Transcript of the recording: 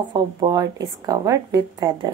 Of a bird is covered with feathers.